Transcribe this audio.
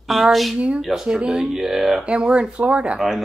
Are you yesterday. Kidding? Yeah. And we're in Florida. I know.